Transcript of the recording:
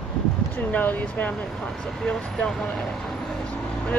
To know these family concepts. You almost don't want to edit commentaries.